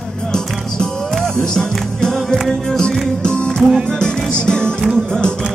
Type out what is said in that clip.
Αγαπάς. Πες αλήθεια δεν με νοιάζει που θα βγεις και που θα πας.